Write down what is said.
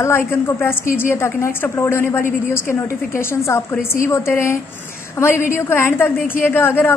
Icon को press कीजिए ताकि नेक्स्ट अपलोड होने वाली वीडियोस के नोटिफिकेशंस आपको रिसीव होते रहें। हमारी वीडियो को एंड तक देखिएगा। अगर आप